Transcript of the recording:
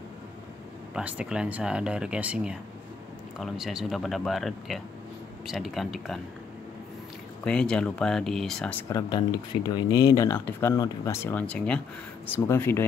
plastik lensa dari casing ya. Kalau misalnya sudah pada baret ya, bisa digantikan. Oke, jangan lupa di subscribe dan like video ini dan aktifkan notifikasi loncengnya. Semoga video